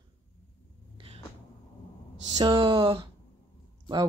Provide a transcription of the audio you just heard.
So, well,